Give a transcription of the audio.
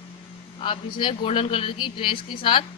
आप इसे golden colour की ड्रेस के साथ।